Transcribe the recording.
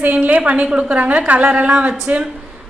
டிசைன்லேயே பண்ணி கொடுக்குறாங்க, கலரெல்லாம் வச்சு.